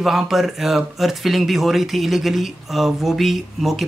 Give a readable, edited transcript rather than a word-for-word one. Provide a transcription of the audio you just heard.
वहाँ पर अर्थ फिलिंग भी हो रही थी इलीगली, वो भी मौके।